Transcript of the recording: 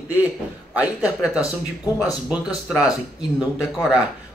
A interpretação de como as bancas trazem e não decorar.